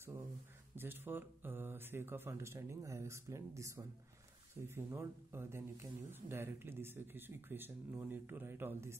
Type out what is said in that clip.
So just for sake of understanding, I have explained this one. So if you know, then you can use directly this equation, no need to write all these.